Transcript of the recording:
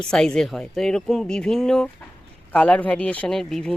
সাইজের হয়। তো এরকম বিভিন্ন কালার ভ্যারিয়েশনের বিভিন্ন।